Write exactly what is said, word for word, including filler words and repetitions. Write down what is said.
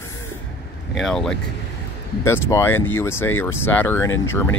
You know, like Best Buy in the U S A or Saturn in Germany.